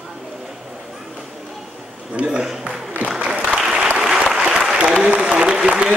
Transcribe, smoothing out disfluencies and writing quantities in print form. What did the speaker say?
धन्यवाद। तालियों से स्वागत कीजिए।